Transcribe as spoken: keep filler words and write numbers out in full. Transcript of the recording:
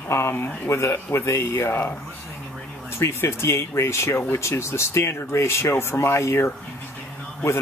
Um, with a with a uh, three fifty-eight ratio, which is the standard ratio for my ear, with